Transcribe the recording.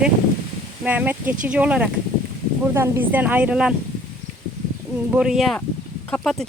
Mehmet geçici olarak buradan bizden ayrılan boruya kapatacak.